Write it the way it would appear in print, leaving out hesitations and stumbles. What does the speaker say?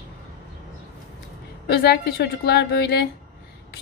Özellikle çocuklar böyle.